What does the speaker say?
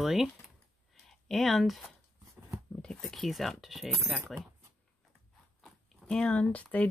And let me take the keys out to show you exactly. And they